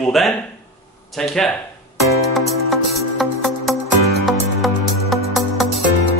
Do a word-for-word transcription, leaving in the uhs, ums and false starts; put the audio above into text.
All then, take care.